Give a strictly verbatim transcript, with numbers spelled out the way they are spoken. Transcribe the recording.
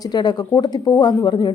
ചിറ്റയുടെ ഒക്കെ കൂട്ടത്തിൽ പോവാന്ന് പറഞ്ഞു.